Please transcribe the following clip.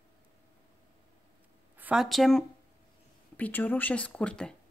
Facem piciorușe scurte.